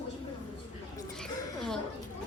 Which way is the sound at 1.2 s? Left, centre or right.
Centre.